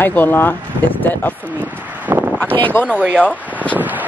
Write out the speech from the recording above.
I ain't gonna lie, it's dead up for me. I can't go nowhere, y'all.